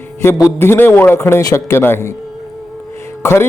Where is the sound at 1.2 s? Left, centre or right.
Left.